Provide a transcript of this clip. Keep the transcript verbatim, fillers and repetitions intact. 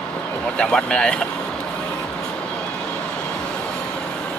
ผมก็จำวัดไม่ได้แล้ว